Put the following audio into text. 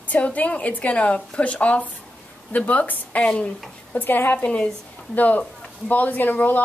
Tilting, it's gonna push off the books, and what's gonna happen is the ball is gonna roll off.